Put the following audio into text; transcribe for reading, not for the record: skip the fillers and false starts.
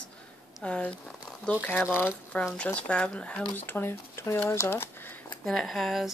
A little catalog from JustFab, and it has $20 off. Then it has